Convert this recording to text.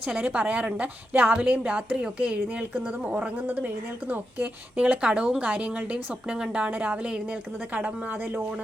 ചിലർ പറയാറുണ്ട്, രാവിലെയും രാത്രിയൊക്കെ എഴുന്നേൽക്കുന്നതും ഉറങ്ങുന്നതും എഴുന്നേൽക്കുന്നതും ഒക്കെ നിങ്ങൾ കടവും കാര്യങ്ങളുടെയും സ്വപ്നം കണ്ടാണ് രാവിലെ എഴുന്നേൽക്കുന്നത്. കടം, അത് ലോണ്,